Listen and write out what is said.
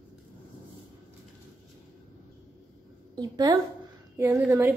இப்போ இதை வந்து இந்த மாதிரி.